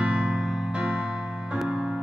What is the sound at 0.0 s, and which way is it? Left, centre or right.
Music, right.